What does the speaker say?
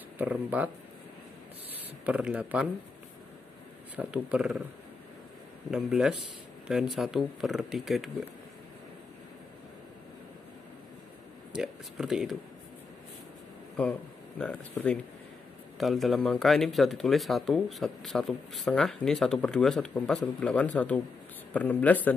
1/4, 1/8, 1/16, dan 1/32. Ya, seperti itu. Oh, nah seperti ini. Dalam angka ini bisa ditulis 1, 1,5, ini 1/2, 1/4, 1/8, 1/16, dan